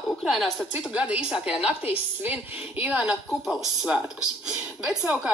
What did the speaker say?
Ukrainā, starp citu, gada īsākajā naktī svin Ivana Kupalas svētkus. Bet savukārt.